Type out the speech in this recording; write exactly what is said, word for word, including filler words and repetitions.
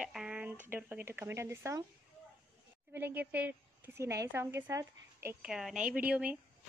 And don't forget to comment on this song. मिलेंगे फिर किसी नए सॉन्ग के साथ एक नई वीडियो में।